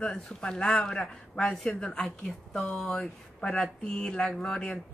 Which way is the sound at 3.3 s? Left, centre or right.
Centre.